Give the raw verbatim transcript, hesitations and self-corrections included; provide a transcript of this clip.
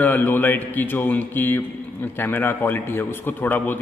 लो light की जो उनकी कैमरा क्वालिटी है उसको थोड़ा बहुत।